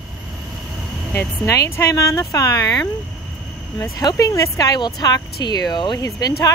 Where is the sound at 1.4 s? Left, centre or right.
Left.